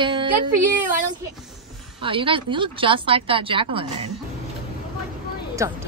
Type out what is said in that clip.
Good for you. I don't care. Wow, you guys, you look just like that jack-o'-lantern. Dun, dun.